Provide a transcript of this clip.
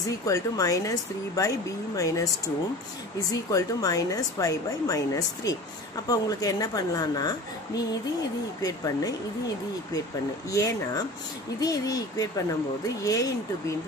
Is equal to minus 3 by b minus 2 is equal to minus 5 by minus 3. அப்போ உங்களுக்கு என்ன பண்ணலான்னா, நீ இது இது ஈக்குவேட் பண்ணு, இது இது ஈக்குவேட் பண்ணு. ஏன்னா இது இது ஈக்குவேட் பண்ணும்போது A into B.